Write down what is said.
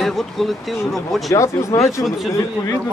От колектив робочий. Я призначив відповідно.